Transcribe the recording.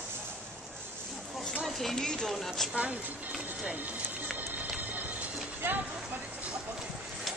Volgens mij kun je nu door naar het Spui meteen. Ja, maar dit is grappig.